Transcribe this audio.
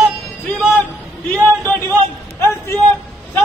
Shriman DL 21 SDM.